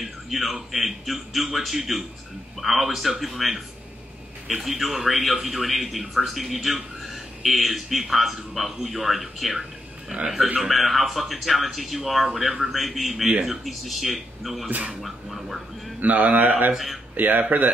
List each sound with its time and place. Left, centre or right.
0.0 s speech: centre
10.1 s speech: right
10.6 s speech: centre
14.7 s speech: right
15.0 s speech: centre
16.0 s a man's voice: right
16.7 s speech: centre
17.1 s a man's voice: right